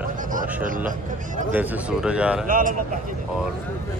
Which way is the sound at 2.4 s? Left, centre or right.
Right.